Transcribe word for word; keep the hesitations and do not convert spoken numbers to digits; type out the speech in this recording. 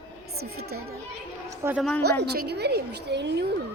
sıfır T L. O zaman Oğlum vermem. Çekivereyim işte elli oğlum.